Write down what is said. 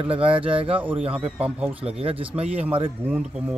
लगाया जाएगा और यहाँ पे पंप हाउस लगेगा, जिसमें ये हमारे गूंद।